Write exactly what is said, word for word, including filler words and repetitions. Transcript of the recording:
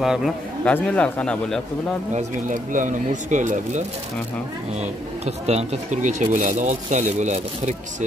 Bilan razmerlari qanaqa bo'lyapti bularni? Razmerlar bular mana мужской lar bular. Aha. Qirqdan qirq to'rtgacha bo'ladi, oltitalik bo'ladi, qirq ikkisi.